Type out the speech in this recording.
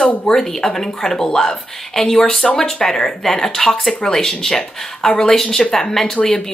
Worthy of an incredible love, and you are so much better than a toxic relationship, a relationship that mentally